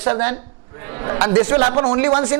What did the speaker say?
Than, and this will happen only once in.